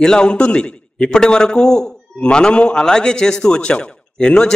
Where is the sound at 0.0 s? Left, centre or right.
Centre.